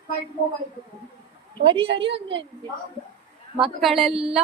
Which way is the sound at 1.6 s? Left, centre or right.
Right.